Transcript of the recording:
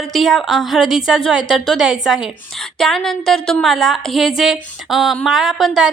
ह्या हळदीचा जो आहे तर तो द्यायचा आहे. त्यानंतर तुम्हाला हे जे माळ आपण तयार.